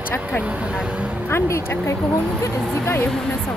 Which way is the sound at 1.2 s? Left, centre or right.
Left.